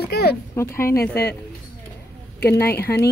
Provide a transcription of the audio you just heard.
Good. What kind is it? Goodnight Honey.